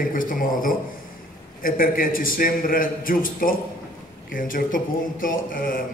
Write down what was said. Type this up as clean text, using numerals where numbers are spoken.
In questo modo è perché ci sembra giusto che a un certo punto